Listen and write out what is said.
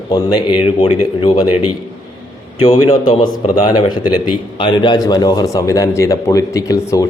17 കോടി രൂപ നേടി. ടോവിനോ തോമസ് പ്രധാന വേഷത്തിലെത്തി അനുരാജ് മനോഹർ സംവിധാനം ചെയ്ത പൊളിറ്റിക്കൽ.